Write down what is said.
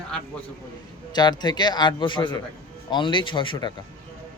8 বছর পর্যন্ত। 4 থেকে 8 বছর। 600 টাকা। অনলি 600 টাকা।